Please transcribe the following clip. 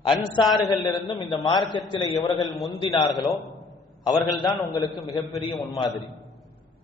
அன்சார்களிலிருந்தும் இந்த மார்க்கத்திலே எவர்கள் முந்தினார்களோ அவர்கள்தான் உங்களுக்கு மிகப்பெரிய முன்மாதிரி.